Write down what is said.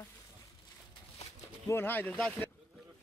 Bun, haideți, dați-le.